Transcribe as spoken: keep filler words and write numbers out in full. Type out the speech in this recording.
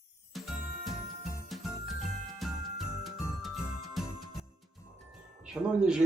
Шановні.